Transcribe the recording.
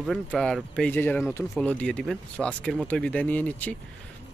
আর পেজে যারা নতুন ফলো দিয়ে দিবেন। সো আজকের মতোই বিদায় নিয়ে নিচ্ছি।